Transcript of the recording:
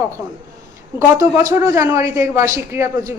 কখন। গত বছরও জানুয়ারিতে বার্ষিক ক্রীড়া প্রতিযোগিতা।